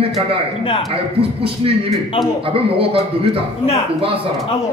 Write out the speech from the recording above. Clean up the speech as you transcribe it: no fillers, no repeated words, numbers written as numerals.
Ka d'a ye, a ye pousse-pousse ɲini, a bɛ mɔgɔw ka doni ta, u b'a sara.